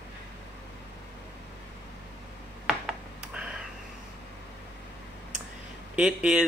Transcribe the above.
It